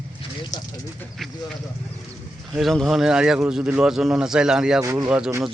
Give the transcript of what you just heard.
এরকম ধরনের আড়িয়া গরু যদি লোয়ার জন্য না চাইলে আড়িয়া গরু লোয়ার জন্য।